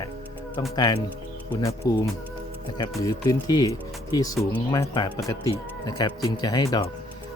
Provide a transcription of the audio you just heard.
ต้องการอุณหภูมินะครับหรือพื้นที่ที่สูงมากกว่าปกตินะครับ จึงจะให้ดอก